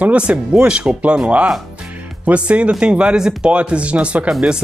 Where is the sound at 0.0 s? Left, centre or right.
Right.